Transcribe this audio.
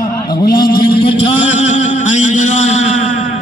Ghulam Hussain Pathan ۽ Ghulam.